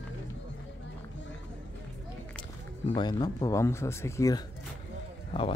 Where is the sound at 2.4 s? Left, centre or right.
Left.